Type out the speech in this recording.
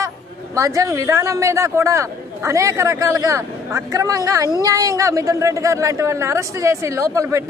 మద్యం విధానం మీద కూడా అనేక రకాలుగా అక్రమంగా అన్యాయంగా మిథున్ రెడ్డి గారు లాంటి వాళ్ళని అరెస్ట్ చేసి లోపల పెట్టి.